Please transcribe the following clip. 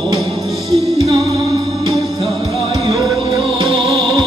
없이 난 못 살아요.